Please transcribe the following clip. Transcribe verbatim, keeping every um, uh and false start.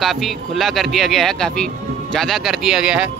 काफ़ी खुला कर दिया गया है, काफ़ी ज़्यादा कर दिया गया है।